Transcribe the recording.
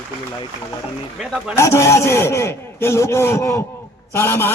મેં તો ઘણા જોયા છે કે લોકો શાળામાં.